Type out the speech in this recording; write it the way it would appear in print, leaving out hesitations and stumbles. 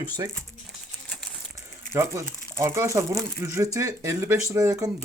Yüksek. Yaklaşık arkadaşlar, bunun ücreti 55 liraya yakındı.